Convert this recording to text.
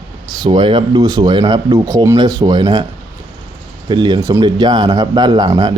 สวยครับดูสวยนะครับ ดูคมและสวยนะฮะ เป็นเหรียญสมเด็จย่านะครับ ด้านหลังนะฮะ